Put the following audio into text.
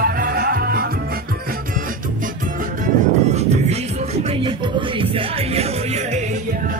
Візок мені подобається, я.